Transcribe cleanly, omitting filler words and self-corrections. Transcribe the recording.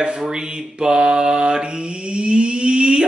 Everybody.